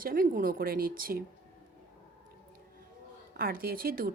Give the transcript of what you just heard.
আমি গুঁড়ো করে নিচ্ছি। আর দিয়েছি 2।